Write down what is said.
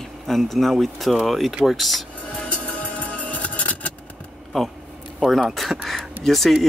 And now it works. Oh, or not. You see,